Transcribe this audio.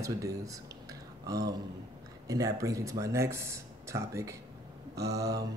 With dudes. And that brings me to my next topic.